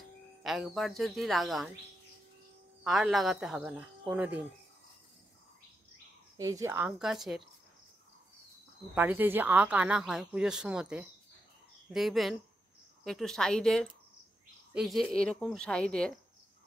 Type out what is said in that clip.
একবার যদি লাগান আর লাগাতে হবে না কোনো দিন। এই যে আখ গাছের বাড়িতে যে আখ আনা হয় পুজোর সময়তে, দেখবেন একটু সাইডের এই যে এরকম সাইডে।